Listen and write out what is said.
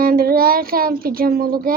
Derken pijamalı.